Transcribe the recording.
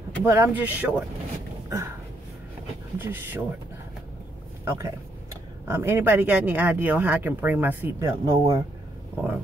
But I'm just short. I'm just short. Okay. Anybody got any idea on how I can bring my seatbelt lower or